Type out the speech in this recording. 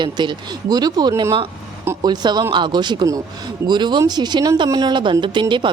ഗുരുപൂർണിമ ഉത്സവം ആഘോഷിക്കുന്നു. ഗുരുവും ശിഷ്യനും തമ്മിലുള്ള ബന്ധത്തിന്റെ.